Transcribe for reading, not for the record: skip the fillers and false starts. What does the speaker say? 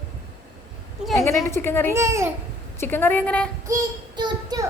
എങ്ങനെയുണ്ട് ചിക്കൻ കറി? ചിക്കൻ കറി എങ്ങനെ?